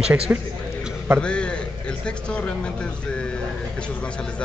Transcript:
Shakespeare. El texto realmente es de Jesús González.